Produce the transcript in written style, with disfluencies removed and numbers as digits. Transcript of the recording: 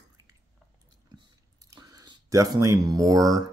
Definitely more